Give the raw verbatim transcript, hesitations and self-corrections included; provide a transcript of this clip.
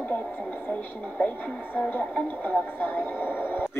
Colgate Sensation Baking Soda and Peroxide.